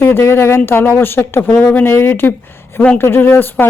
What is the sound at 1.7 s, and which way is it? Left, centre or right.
Speech, left.